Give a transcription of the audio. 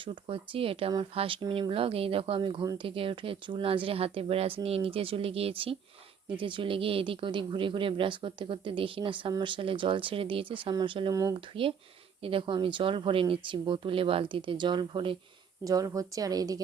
Shoot করছি, এটা আমার first mini blog. এই দেখো আমি ঘুম থেকে উঠে চুল আঁচড়ে হাতে ব্রাশ নিয়ে নিচে চলে গিয়েছি। নিচে চলে গিয়ে এদিক ওদিক ঘুরে ঘুরে ব্রাশ করতে করতে দেখি না সাবমার্শালে জল ছেড়ে দিয়েছে। সাবমার্শালে মুখ ধুয়ে এই দেখো আমি জল ভরে নিচ্ছি বোতলে বালতিতে জল ভরে জল ভরছি। আর এদিকে।